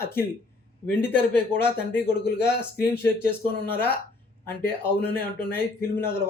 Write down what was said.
అఖిల్ వెండి తెరపై కూడా తండ్రి కొడుకులుగా స్క్రీన్ షేర్ చేసుకొని ఉన్నారా అంటే అవుననే అంటున్నాయి ఫిల్మ్ నగర్.